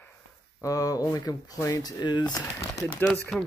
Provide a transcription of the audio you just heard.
Only complaint is it does come